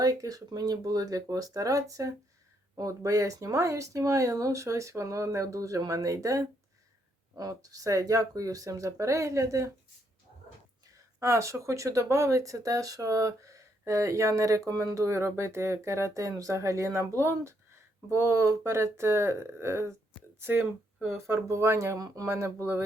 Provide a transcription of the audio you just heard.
Лайки, щоб мені було для кого старатися. От, бо я знімаю, знімаю, ну щось воно не дуже в мене йде. От, все, дякую всім за перегляди. А, що хочу додати, це те, що я не рекомендую робити кератин взагалі на блонд, бо перед цим фарбуванням у мене було.